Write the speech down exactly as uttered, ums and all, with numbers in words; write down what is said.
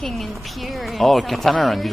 And pier. And Oh, catamaran.